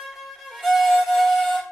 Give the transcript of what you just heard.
(no speech)